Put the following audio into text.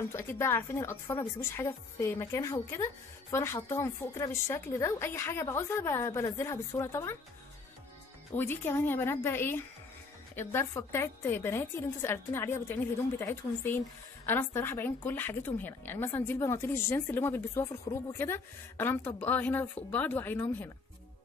انتوا أكيد بقى عارفين الأطفال ما بيسيبوش حاجة في مكانها وكده، فأنا حطاهم فوق كده بالشكل ده، واي حاجة بعوزها بنزلها بسهولة طبعا. ودي كمان يا بنات بقى إيه الضرفه بتاعت بناتي اللي انتوا سالتوني عليها، بتعين الهدوم بتاعتهم فين. أنا الصراحة بعين كل حاجتهم هنا، يعني مثلا دي البناطيل الجينز اللي هما بيلبسوها في الخروج وكده، أنا مطبقاها هنا فوق بعض وعيناهم هنا.